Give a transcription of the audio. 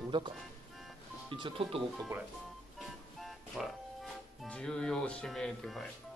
裏か。一応取っとこうか、これ。ほら、重要指名手配。